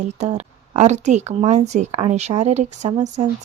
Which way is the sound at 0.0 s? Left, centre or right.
Right.